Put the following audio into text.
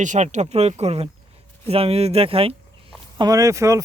এই সারটা প্রয়োগ করবেন। যে আমি যদি দেখাই, আমার এই ফল।